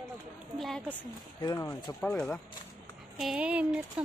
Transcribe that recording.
Black వస్తుంది. ఏదైనా చెప్పాలి కదా. ఏం చెప్తాం.